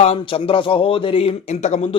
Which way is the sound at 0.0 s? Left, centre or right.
Left.